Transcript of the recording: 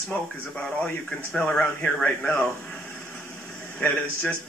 Smoke is about all you can smell around here right now. It is just